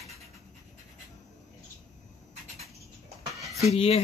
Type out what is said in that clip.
फिर ये।